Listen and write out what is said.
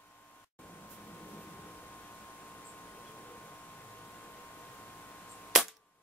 (no speech)